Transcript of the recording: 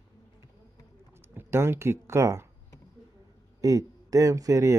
Tant que K est inférieur.